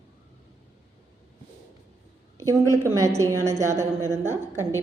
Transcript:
இவங்களுக்கு மேட்சிங்கான ஜாதகம் இருந்தால் கண்டிப்பாக.